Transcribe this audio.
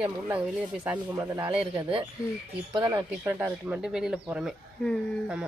நம்ம நாங்கள் வெளியில் போய் சாமி கும்பிடாத நாளே இருக்காது. இப்போ தான் நாங்கள் டிஃப்ரெண்ட்டாக இருக்கட்டும் வெளியில் போகிறோமே. ஆமாம்.